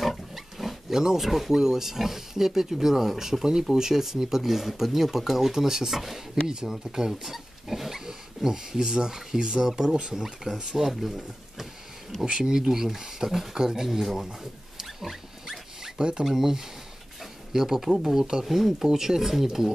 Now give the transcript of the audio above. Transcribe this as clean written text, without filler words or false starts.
И она успокоилась. Я опять убираю, чтобы они, получается, не подлезли под нее, пока вот она сейчас, видите, она такая вот, ну, из-за опороса она такая ослабленная. В общем, не дуже так координирована. Поэтому я попробовал так, ну, получается неплохо.